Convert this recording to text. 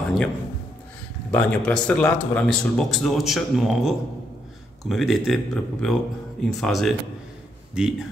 Bagno. Il bagno plasterlato, verrà messo il box doccia nuovo, come vedete, proprio in fase di